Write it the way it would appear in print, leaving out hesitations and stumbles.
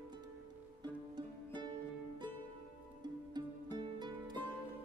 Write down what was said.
(no speech)